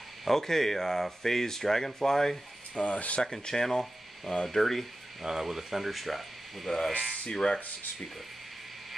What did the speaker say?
Okay, Phase Dragonfly, second channel, dirty, with a Fender Strat, with a C-Rex speaker.